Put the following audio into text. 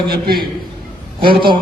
చెప్పి కోరుతా.